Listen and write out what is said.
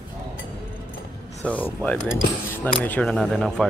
So 5 inches. Na-measure na natin ng 5.